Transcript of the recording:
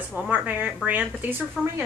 Walmart brand, but these are for me.